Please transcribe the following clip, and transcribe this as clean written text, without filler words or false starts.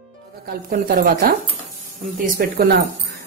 బాగా కలుపుకున్న తర్వాత తీసి పెట్టుకున్న